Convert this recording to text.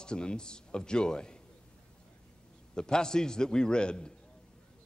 Sustenance of joy. The passage that we read.